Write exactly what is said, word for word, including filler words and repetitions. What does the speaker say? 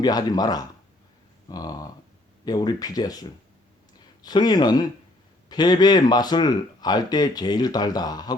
낭비하지 마라. 어, 에우리피데스. 승리는 패배의 맛을 알 때 제일 달다. 하고.